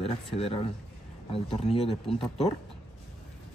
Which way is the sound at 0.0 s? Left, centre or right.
Centre.